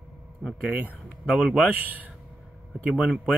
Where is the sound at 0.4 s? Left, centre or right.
Centre.